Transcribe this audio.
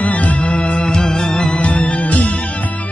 ហើយ។